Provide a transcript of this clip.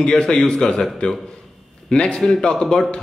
Gears का use कर सकते हो। Next will talk about.